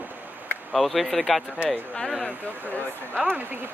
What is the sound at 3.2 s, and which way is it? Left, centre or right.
Speech, right.